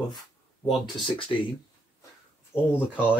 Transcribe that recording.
Of 1 to 16 of all the